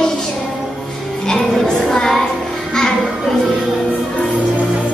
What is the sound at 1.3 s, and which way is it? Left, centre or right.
Music, centre.